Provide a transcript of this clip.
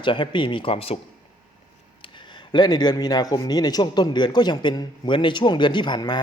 จะ happy มีความสุข และในเดือนมีนาคมนี้ในช่วงต้นเดือนก็ยังเป็นเหมือนในช่วงเดือนที่ผ่านมา